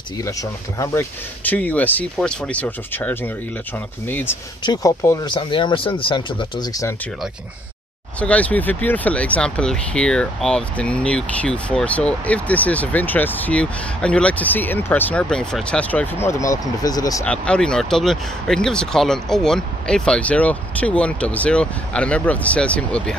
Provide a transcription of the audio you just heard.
The electronic handbrake, two USB ports for any sort of charging or electronic needs, two cup holders and the armrest in the centre that does extend to your liking. So guys, we have a beautiful example here of the new Q4. So if this is of interest to you and you'd like to see in person or bring it for a test drive, you're more than welcome to visit us at Audi North Dublin, or you can give us a call on 01 850 2100 and a member of the sales team will be